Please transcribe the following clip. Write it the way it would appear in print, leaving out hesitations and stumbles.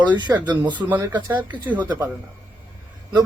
Issue একজন মুসলমানের কাছে আর কিছুই হতে পারে না।